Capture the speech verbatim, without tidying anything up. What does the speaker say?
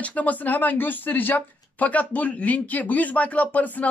Açıklamasını hemen göstereceğim. Fakat bu linki, bu yüz MyClub parasını